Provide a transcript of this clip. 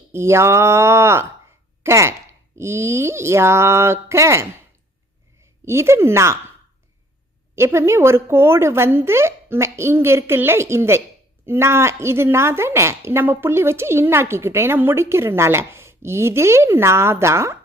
யா க, ஈ யா க. இது நா. எப்பவுமே ஒரு கோடு வந்து இங்கே இருக்குல்ல, இந்த நா, இது நா தானே, நம்ம புள்ளி வச்சு இன்னாக்கிக்கிட்டோம், ஏன்னா முடிக்கிறதுனால. இதே நா தான்.